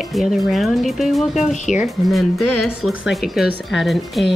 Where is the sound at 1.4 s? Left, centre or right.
Left.